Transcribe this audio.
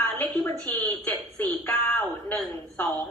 เลขที่บัญชี 74912